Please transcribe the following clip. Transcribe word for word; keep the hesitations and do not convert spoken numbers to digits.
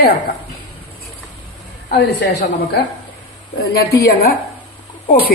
ചേർക്കാം. അതിനുശേഷം നമുക്ക് ഞാൻ തീ അങ്ങ് ഓഫ്.